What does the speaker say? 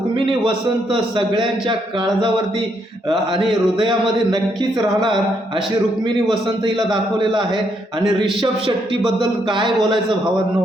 रुक्मिणी वसंत सगळ्यांच्या काळजावरती आणि हृदयामध्ये नक्कीच राहणार अशी रुक्मिणी वसंत हिला दाखवलेलं आहे. आणि रिषभ शेट्टीबद्दल काय बोलायचं भावांनो.